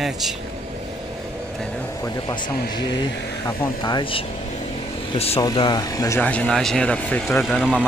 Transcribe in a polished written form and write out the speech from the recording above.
Entendeu? Poder passar um dia aí à vontade. O pessoal da jardinagem da prefeitura dando uma